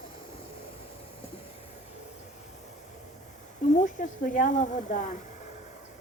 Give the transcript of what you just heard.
Тому що стояла вода.